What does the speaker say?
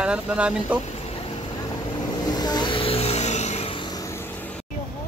Hanap na namin to.